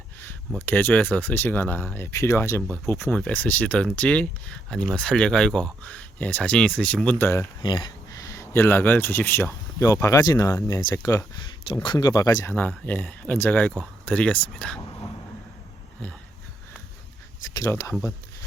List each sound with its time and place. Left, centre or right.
0.6 s speech: left
7.2 s speech: left
7.6 s speech: left
8.1 s speech: left
11.3 s speech: left
11.9 s speech: left
12.5 s speech: left
17.5 s speech: left